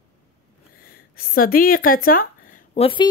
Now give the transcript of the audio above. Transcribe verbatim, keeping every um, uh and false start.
صديقة وفية.